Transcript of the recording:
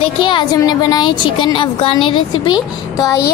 देखिए आज हमने बनाई चिकन अफगानी रेसिपी। तो आइए।